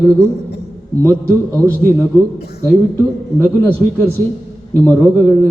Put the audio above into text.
ಮದ್ದು ಔಷಧಿ ನಗು. ದಯವಿಟ್ಟು ನಗುನ ಸ್ವೀಕರಿಸಿ, ನಿಮ್ಮ ರೋಗಗಳನ್ನ.